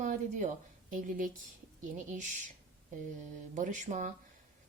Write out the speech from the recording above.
Vaat ediyor. Evlilik, yeni iş, barışma.